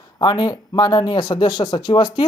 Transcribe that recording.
आणि माननीय सदस्य सचिव असतील.